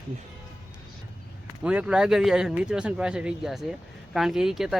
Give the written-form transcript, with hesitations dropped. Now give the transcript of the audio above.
હું એકલો આગળ આવ્યો, મિત્રો છે ને પાસે રહી ગયા છે, કારણ કે એ કહેતા.